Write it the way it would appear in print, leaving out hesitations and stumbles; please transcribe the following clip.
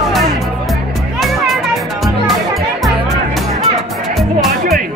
Pode, hein?